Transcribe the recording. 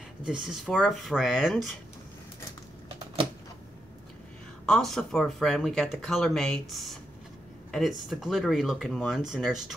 This is for a friend. Also for a friend, we got the Colormates, and it's the glittery looking ones, and there's